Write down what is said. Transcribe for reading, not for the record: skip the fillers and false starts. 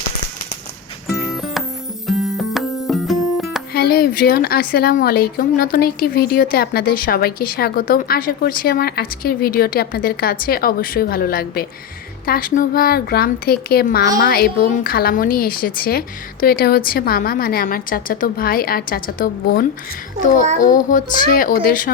Hello everyone, আসসালামু আলাইকুম। নতুন একটি ভিডিওতে আপনাদের সবাইকে স্বাগতম। আশা করছি আমার আজকের ভিডিওটি আপনাদের কাছে অবশ্যই ভালো লাগবে। তাসনুভার গ্রাম থেকে মামা এবং খালামণি এসেছে। তো এটা হচ্ছে মামা, মানে আমার চাচাতো ভাই আর চাচাতো বোন। তো ও হচ্ছে ওদের সঙ্গে।